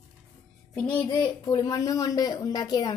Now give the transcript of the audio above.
പിന്നെ ഇത് പുളിമണ്ണും കൊണ്ട് ഉണ്ടാക്കിയതാണ്.